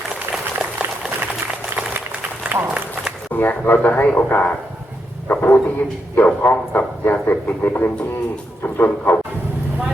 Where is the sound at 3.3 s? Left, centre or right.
Left.